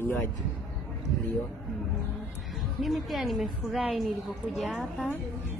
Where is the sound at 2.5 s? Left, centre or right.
Centre.